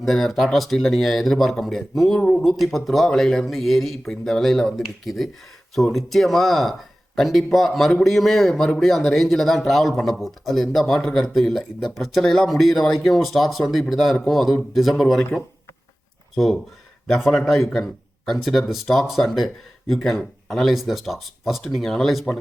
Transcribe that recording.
இந்த டாடா ஸ்டீலில் நீங்கள் எதிர்பார்க்க முடியாது. 100, 110 ரூபா விலையிலேருந்து ஏறி இப்போ இந்த விலையில வந்து விற்கிது. ஸோ நிச்சயமாக கண்டிப்பாக மறுபடியும் அந்த ரேஞ்சில் தான் ட்ராவல் பண்ண போகுது. அதில் எந்த மாற்று கருத்தும் இல்லை. இந்த பிரச்சனையெல்லாம் முடிகிற வரைக்கும் ஸ்டாக்ஸ் வந்து இப்படி தான் இருக்கும், அதுவும் டிசம்பர் வரைக்கும். ஸோ டெஃபினட்டாக you can consider the stocks and you can analyse the stocks. First நீங்கள் அனலைஸ் பண்ணுங்கள்.